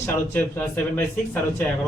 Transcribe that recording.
আর হচ্ছে 7/6, আর হচ্ছে 11।